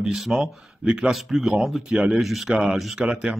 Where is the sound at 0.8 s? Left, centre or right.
Centre.